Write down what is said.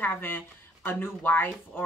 Having a new wife or